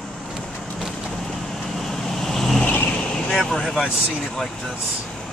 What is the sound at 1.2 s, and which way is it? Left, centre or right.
Vehicle, centre.